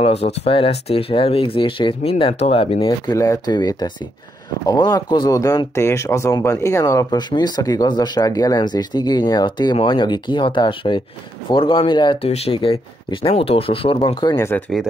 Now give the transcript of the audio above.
Fejlesztés elvégzését minden további nélkül lehetővé teszi. A vonatkozó döntés azonban igen alapos műszaki-gazdasági elemzést igényel a téma anyagi kihatásai, forgalmi lehetőségei és nem utolsó sorban környezetvédelmi.